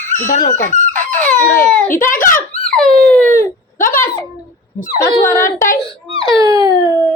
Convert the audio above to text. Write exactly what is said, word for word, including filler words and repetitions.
धर लवकर. पुढे. इथं आहे का? गप बस. नुसताच वरडताय.